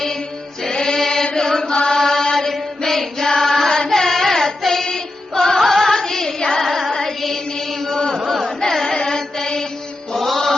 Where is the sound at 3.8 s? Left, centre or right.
Centre.